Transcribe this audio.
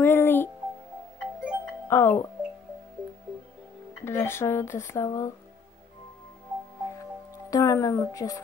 Really? Oh, did I show you this level? Don't remember just.